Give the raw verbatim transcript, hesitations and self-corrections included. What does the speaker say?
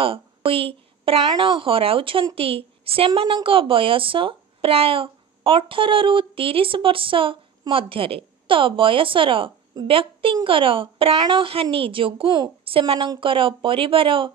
ହୋଇ ପ୍ରାଣ ହରାଉଛନ୍ତି, ସେମାନଙ୍କ ବୟସ ପ୍ରାୟ ଅଠରରୁ ତିରିଶ ବର୍ଷ ମଧ୍ୟରେ। ଉକ୍ତ ବୟସର ବ୍ୟକ୍ତିଙ୍କର ପ୍ରାଣହାନି ଯୋଗୁଁ ସେମାନଙ୍କର ପରିବାର।